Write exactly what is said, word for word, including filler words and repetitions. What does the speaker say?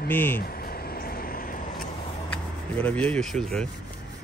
Me. You're gonna wear your shoes, right?